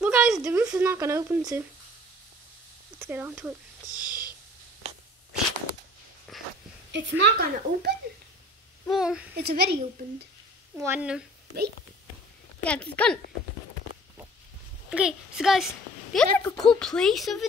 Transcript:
Well, guys, the roof is not going to open, so let's get on to it. It's not going to open? Well, it's already opened. One. Wait. Yeah, it's gone. Okay, so guys, there's like a cool place over